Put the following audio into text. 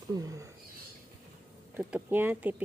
Tutupnya tipis.